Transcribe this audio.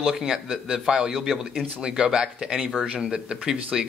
Looking at the file, you'll be able to instantly go back to any version that previously